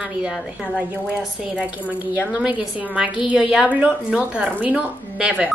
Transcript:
Navidades. Nada, yo voy a seguir aquí maquillándome, que si me maquillo y hablo no termino never.